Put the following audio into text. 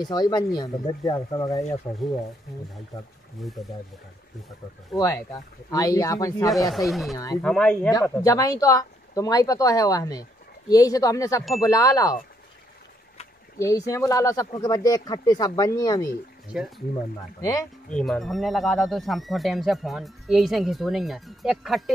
ऐसा ही बन हमें। तो विद्या सब अगर ऐसा हुआ, तो भाई साहब, वही तो दर्द बता, ठीक है तो। वो है का? आई अपन सब ऐसे ही हैं आए। हमारी है पता। जब आई तो तुम्हारी पता है वो हमें। यही से तो हमने सबको बुला लाओ, यही से बुला लाओ सबको कि भज्जा इकट्ठे सब बनी हमें। अच्छा। ईमानदार। हैं? ईमान। हमने लगा दओ तो सबको टाइम से फोन, यही से घिसो नहीं है। इकट्ठे।